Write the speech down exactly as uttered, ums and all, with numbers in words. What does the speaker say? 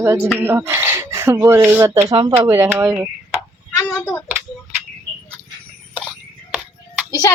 জন্য বড়ই পাতা সম্পা করে খাওয়াইব। আমি অত। ঈশা।